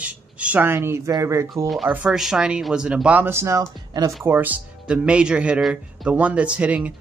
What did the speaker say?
Shiny, very, very cool. Our first shiny was an Abomasnow, and of course, the major hitter, the one that's hitting